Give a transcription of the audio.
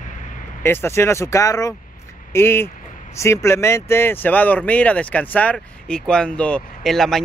Estaciona su carro y simplemente se va a dormir, a descansar, y cuando en la mañana